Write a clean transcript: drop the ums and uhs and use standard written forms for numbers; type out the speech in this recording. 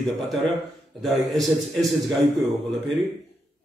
და პატარა და ესეც გაირკვევა ყველაფერი.